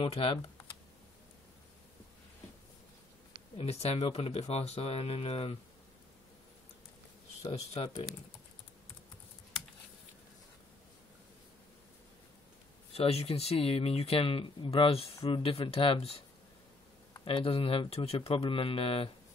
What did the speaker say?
More tab, and this time it opened a bit faster, and then so let's type in. So as you can see, I mean, you can browse through different tabs and it doesn't have too much of a problem, and